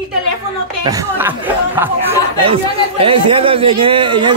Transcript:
Mi teléfono tengo. Es cierto, en